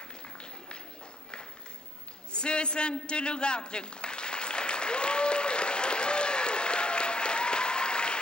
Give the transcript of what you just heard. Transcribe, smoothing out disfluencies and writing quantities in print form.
Susan Tulugarjuk.